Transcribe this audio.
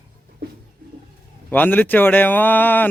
వందలు ఇచ్చేవాడేమో.